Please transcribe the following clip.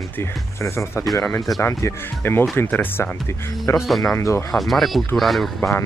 Ce ne sono stati veramente tanti e molto interessanti. Però sto andando al mare culturale urbano.